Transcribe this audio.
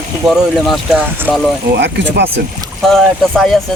একটু বড় হইলে মাছটা ভালো হয়। ও, আর কিছু পাচ্ছেন? হ্যাঁ, একটা চাই আছে।